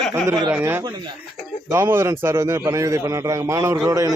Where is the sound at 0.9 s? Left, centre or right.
Right.